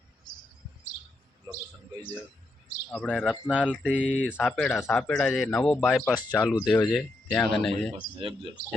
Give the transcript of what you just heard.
Location કઈ છે? આપણે રત્નાલથી સાપેડા, સાપેડા જે નવો બાયપાસ ચાલુ થયો છે ત્યાં કને છે. એક્ઝેક્ટ.